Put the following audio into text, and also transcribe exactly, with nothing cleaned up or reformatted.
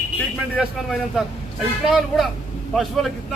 Treatment చేసుకొని పోయినాం sir. ఆ ఇత్తనాలు కూడా పశువులకు.